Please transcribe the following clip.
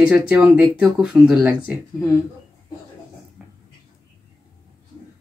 হচ্ছে এবং দেখতেও খুব সুন্দর লাগছে।